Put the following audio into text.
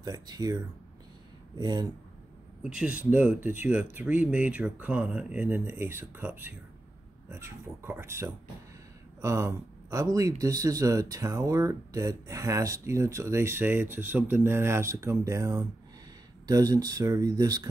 Effect here. And we just note that you have three major arcana and then the Ace of Cups here. That's your four cards. So I believe this is a tower that has, you know, they say it's something that has to come down, doesn't serve you. This